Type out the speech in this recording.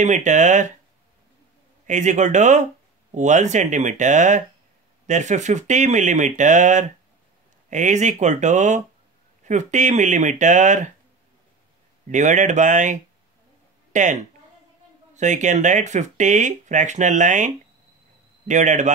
Millimeter is equal to 1 centimeter. Therefore 50 millimeter is equal to 50 millimeter divided by 10. So you can write 50 fractional line divided by.